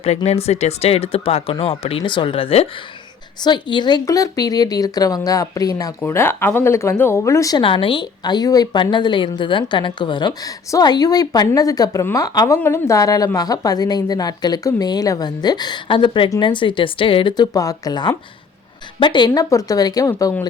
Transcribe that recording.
Pregnancy டெஸ்ட்டை எடுத்து பார்க்கணும் அப்படின்னு சொல்கிறது. So irregular period இருக்கிறவங்க அப்படின்னா கூட அவங்களுக்கு வந்து ஓவல்யூஷன் ஆனி ஐயுஐ பண்ணதில் இருந்து தான் கணக்கு வரும். ஸோ ஐயுஐ பண்ணதுக்கப்புறமா அவங்களும் தாராளமாக 15 நாட்களுக்கு மேலே வந்து அந்த ப்ரெக்னன்சி டெஸ்ட்டை எடுத்து பார்க்கலாம். பட் என்னை பொறுத்த வரைக்கும் இப்போ உங்களுக்கு